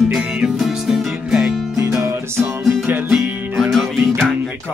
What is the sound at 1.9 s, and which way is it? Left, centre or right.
Music, right.